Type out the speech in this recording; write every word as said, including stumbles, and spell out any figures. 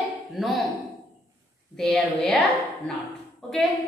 No, there were not. Okay.